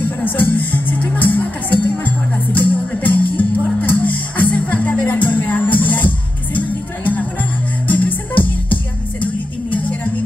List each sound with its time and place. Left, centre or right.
0.0 s music: left
7.9 s music: left